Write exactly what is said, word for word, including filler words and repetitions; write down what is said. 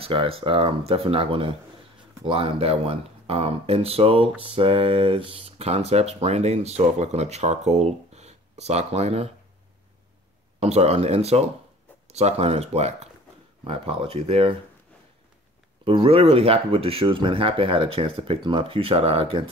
Guys. Um, definitely not going to lie on that one. Um, insole says Concepts branding, sort of like on a charcoal sock liner. I'm sorry, on the insole. Sock liner is black. My apology there. But really, really happy with the shoes, man. Happy I had a chance to pick them up. Huge shout out again.